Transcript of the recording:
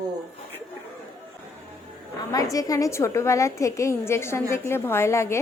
আমার যেখানে ছোটোবেলা থেকে ইঞ্জেকশন দেখলে ভয় লাগে।